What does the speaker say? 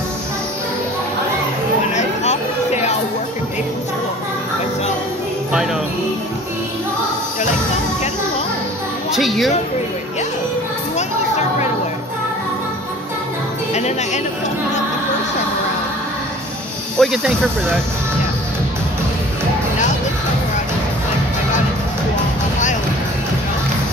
When I often say I'll work and pay for school myself. I know. They're like, no, get a loan. We want you to you? Start right away. Yeah. We want you to start right away. And then I end up fucking up the first time around. Well, you can thank her for that. Yeah. Now this time around, it's just like I got into school on my own terms, you know?